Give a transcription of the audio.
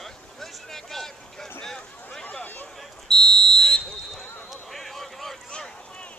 Collision that guy.